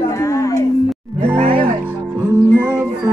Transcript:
Whenever.